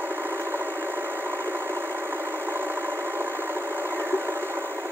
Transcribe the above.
(no speech)